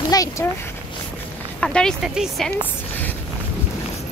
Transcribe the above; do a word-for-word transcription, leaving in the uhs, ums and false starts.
Later, and there is the distance.